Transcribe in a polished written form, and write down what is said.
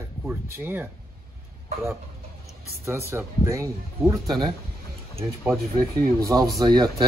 Curtinha, para distância bem curta, né? A gente pode ver que os alvos aí até.